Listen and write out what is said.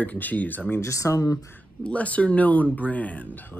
American cheese. I mean, just some lesser known brand.